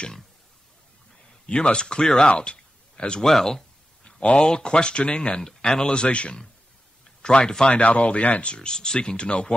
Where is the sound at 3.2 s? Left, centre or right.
Centre.